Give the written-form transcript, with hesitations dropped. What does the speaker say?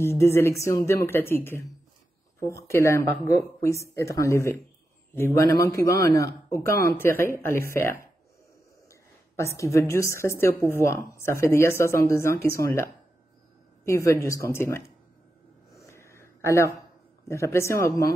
Des élections démocratiques pour que l'embargo puisse être enlevé. Le gouvernement cubain n'a aucun intérêt à le faire parce qu'ils veulent juste rester au pouvoir. Ça fait déjà 62 ans qu'ils sont là. Puis ils veulent juste continuer. Alors, la répression augmente.